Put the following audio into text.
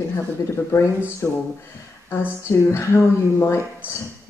Can have a bit of a brainstorm as to how you might